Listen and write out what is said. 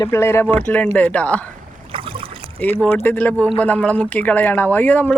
പിള്ളേരെ ബോട്ടിലുണ്ട് കേട്ടോ. ഈ ബോട്ട് ഇതിൽ പോകുമ്പോൾ നമ്മളെ മുക്കിക്കളയാണാവോ? അയ്യോ, നമ്മൾ.